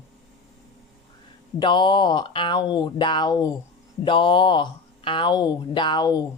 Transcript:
ดอเอาเดา ดอเอาเดา